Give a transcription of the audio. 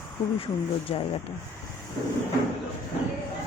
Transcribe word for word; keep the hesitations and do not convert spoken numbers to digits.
খুবই সুন্দর জায়গাটা।